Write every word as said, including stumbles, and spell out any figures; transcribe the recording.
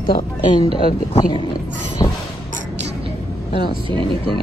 The end of the clearance. I don't see anything.